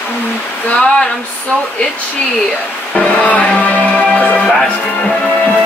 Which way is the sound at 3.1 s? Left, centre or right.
Left.